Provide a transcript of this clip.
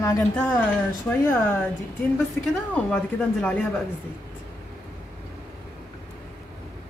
عجنتها شوية دقيقتين بس كده، وبعد كده انزل عليها بقى بالزيت.